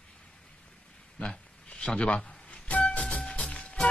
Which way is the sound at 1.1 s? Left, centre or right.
Left.